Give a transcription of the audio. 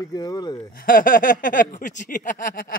Kuchi.